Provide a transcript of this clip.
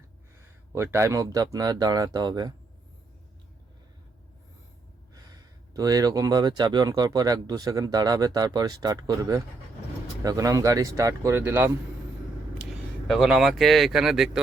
ওই টাইম অবধি আপনার দাঁড়াতে হবে। তো এরকমভাবে চাবি অন করার পর 1-2 সেকেন্ড দাঁড়াবে, তারপর স্টার্ট করবে। এখন আমি গাড়ি স্টার্ট করে দিলাম। এখন আমাকে এখানে দেখতে